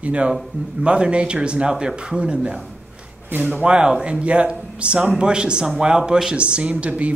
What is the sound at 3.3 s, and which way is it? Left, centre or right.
Speech, right.